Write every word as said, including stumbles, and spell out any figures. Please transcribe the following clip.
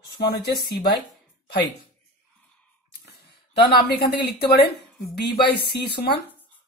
সমান হচ্ছে C by five. তাহলে আপনি এখান থেকে লিখতে পারেন B by C সমান।